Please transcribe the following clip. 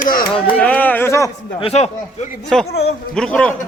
자, 여기서, 여기서. 여기 무릎 꿇어. 무릎 꿇어.